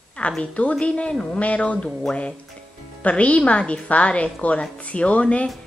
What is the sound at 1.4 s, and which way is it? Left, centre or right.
A woman's voice, left.